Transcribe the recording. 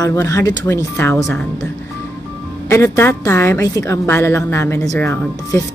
120,000. And at that time, I think ang bala lang namin is around 50.